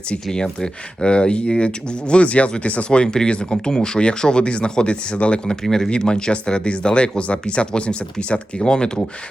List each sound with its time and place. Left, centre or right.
0.3 s speech: centre